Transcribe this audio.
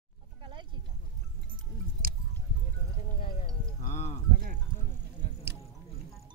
हाँ।